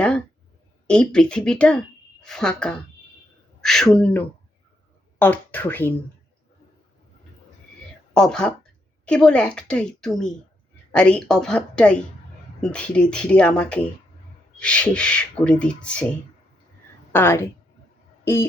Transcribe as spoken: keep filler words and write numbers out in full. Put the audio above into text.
এই পৃথিবীটা ফাঁকা, শূন্য, অর্থহীন। অভাব কেবল একটাই, তুমি। আর এই অভাবটাই ধীরে ধীরে আমাকে শেষ করে দিচ্ছে। আর এই।